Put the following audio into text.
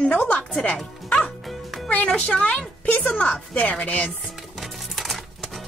No luck today. Ah, rain or shine, peace and love. There it is.